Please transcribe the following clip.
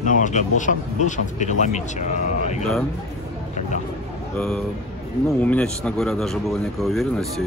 На ваш взгляд, был шанс переломить игру? Да. Когда? Ну, у меня, честно говоря, даже была некая уверенность.